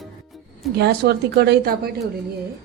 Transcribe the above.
गॅसवरती कढई तापाय ठेवलेली आहे.